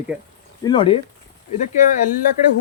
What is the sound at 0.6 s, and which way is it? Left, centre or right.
Speech, left.